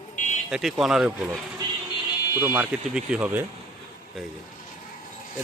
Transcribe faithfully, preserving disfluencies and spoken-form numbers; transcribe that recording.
একটি কর্নারের প্লট, পুরো মার্কেটটি বিক্রি হবে। এই যে।